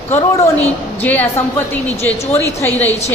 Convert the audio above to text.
કરોડોની જે આ સંપત્તિની જે ચોરી થઈ રહી છે.